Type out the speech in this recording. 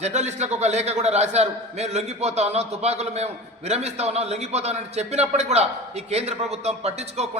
జర్నలిస్టులకు ఒక లేఖ కూడా రాశారు. మేము లొంగిపోతా ఉన్నాం, తుపాకులు మేము విరమిస్తా ఉన్నాం, లొంగిపోతా ఉన్నాం అని చెప్పినప్పటికీ కూడా ఈ కేంద్ర ప్రభుత్వం పట్టించుకోకుండా.